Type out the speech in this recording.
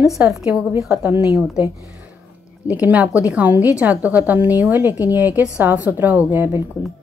ना सर्फ के, वो कभी ख़त्म नहीं होते। लेकिन मैं आपको दिखाऊंगी, झाग तो ख़त्म नहीं हुए, लेकिन यह है कि साफ़ सुथरा हो गया है बिल्कुल।